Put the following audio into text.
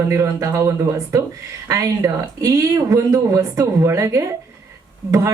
ಬಂದಿರುವಂತಹ ಒಂದು ವಸ್ತು. ಅಂಡ್ ಈ ಒಂದು ವಸ್ತು ಒಳಗೆ ಬಹಳ.